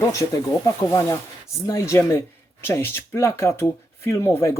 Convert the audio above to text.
Tego opakowania znajdziemy część plakatu filmowego.